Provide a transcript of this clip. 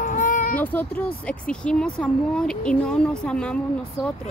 Nosotros exigimos amor y no nos amamos nosotros.